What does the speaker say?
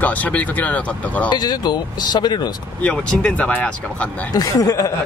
か喋りかけられなかったから。え、じゃあちょっと喋れるんですか？いや、もうチンデンザバヤしかわかんない。